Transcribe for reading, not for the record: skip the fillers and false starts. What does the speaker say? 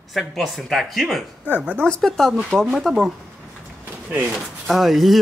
Será que eu posso sentar aqui, mano? É, vai dar uma espetada no copo, mas tá bom. E aí, mano? Aí,